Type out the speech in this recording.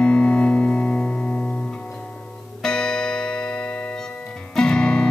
(no speech)